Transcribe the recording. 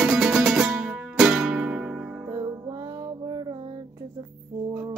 But while we're on to the